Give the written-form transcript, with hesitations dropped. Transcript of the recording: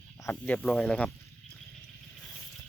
อัดเรียบร้อยแล้วครับ